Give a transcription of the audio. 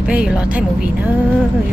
Bây giờ lo thay một vị nữa.